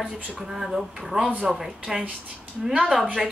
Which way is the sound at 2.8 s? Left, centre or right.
Right.